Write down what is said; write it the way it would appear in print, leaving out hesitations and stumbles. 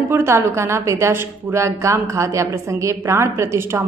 તાલુકાના પેદાશપુરા ગામ ખાતે આ પ્રસંગે પ્રાણ પ્રતિષ્ઠા.